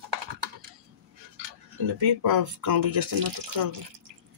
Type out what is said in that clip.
And the beef broth gonna be just enough to cover.